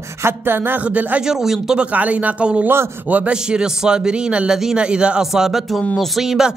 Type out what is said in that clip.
حتى ناخذ الأجر وينطبق علينا قول الله: وبشر الصابرين الذين إذا أصابتهم مصيبة.